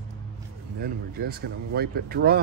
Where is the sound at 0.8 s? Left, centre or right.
Right.